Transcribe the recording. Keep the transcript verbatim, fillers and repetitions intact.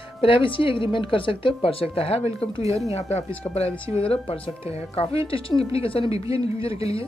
Privacy agreement कर सकते हैं, पढ़ सकता है। Welcome to here, यहाँ पे आप इसका प्राइवेसी वगैरह पढ़ सकते हैं। काफ़ी इंटरेस्टिंग एप्लीकेशन है V P N user के लिए।